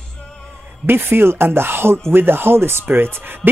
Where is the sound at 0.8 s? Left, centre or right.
Right.